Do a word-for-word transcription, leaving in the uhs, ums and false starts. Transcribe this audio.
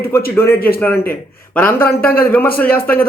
వచ్చి డొనేట్ చేసినారంటే మరి అందరూ అంటాం కదా, విమర్శలు చేస్తాం కదా.